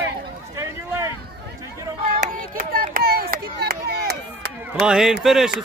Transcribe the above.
Stay in your lane. Take it over. Keep that pace. Keep that pace. Come on, Hayden, finish.